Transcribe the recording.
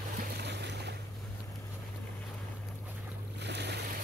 (no speech)